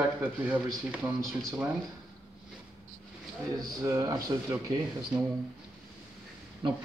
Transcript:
That we have received from Switzerland is absolutely okay, has no.